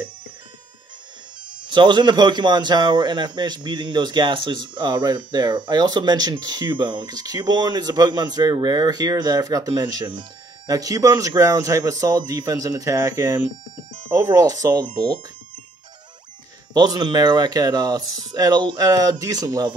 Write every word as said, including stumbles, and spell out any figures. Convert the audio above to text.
So I was in the Pokemon Tower, and I finished beating those Gastlies uh, right up there. I also mentioned Cubone, because Cubone is a Pokemon that's very rare here that I forgot to mention. Now, Cubone is a ground type with solid defense and attack, and overall solid bulk. Evolves in the Marowak at, uh, at, a, at a decent level.